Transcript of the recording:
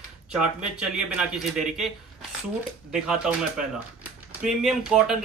Chart में। चलिए बिना किसी देरी के सूट दिखाता हूं मैं। पहला प्रीमियम कॉटन।